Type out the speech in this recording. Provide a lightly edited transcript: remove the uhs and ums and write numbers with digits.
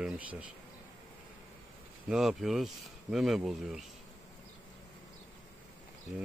Vermişler. Ne yapıyoruz? Meme bozuyoruz.